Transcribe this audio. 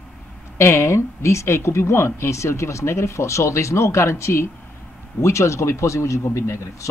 And this a could be 1 and still give us negative 4. So there's no guarantee which one is going to be positive, which is going to be negative. So